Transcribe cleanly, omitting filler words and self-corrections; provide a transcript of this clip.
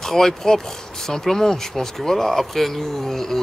Travail propre, tout simplement. Je pense que voilà. Après, nous,